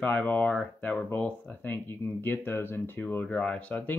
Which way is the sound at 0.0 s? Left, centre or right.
Left.